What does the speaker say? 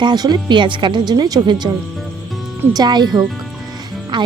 আসলে পেঁয়াজ কাটার জন্যই চোখের জল। যাই হোক।